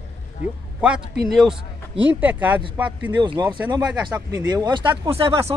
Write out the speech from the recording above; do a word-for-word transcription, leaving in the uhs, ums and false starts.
Viu? Quatro pneus impecáveis, quatro pneus novos, você não vai gastar com pneu. Olha o estado de conservação.